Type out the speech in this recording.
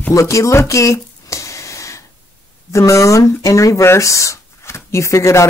Looky, looky. The moon in reverse. You figured out